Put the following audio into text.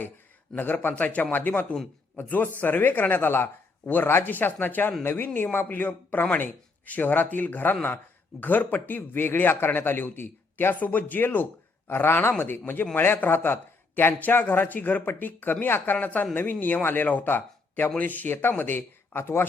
नगरपंचायतच्या माध्यमातून जो सर्वे करण्यात आला व राज्य शासनाच्या नवीन नियमाप्रमाणे शहरातील घरांना घरपट्टी वेगळी आकारण्यात आली होती. त्यासोबत जे लोक रानामध्ये म्हणजे मळ्यात राहतात त्यांच्या घराची घरपट्टी कमी आकारण्याचा नवीन नियम आलेला होता. त्यामुळे शेतामध्ये अथवा